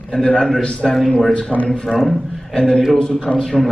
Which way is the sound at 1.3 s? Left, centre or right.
Left.